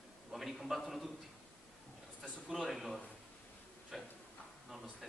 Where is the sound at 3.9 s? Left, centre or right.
Centre.